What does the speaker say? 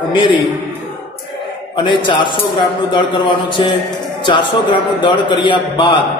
ઉમેરી અને 400 ગ્રામનું દળ કરવાનું છે. 400 ગ્રામનું દળ કર્યા બાદ.